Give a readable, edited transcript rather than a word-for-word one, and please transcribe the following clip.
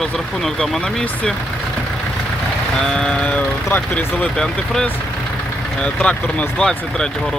Розрахунок вдома на місці. В тракторі залитий антифриз. Трактор у нас 23-го року.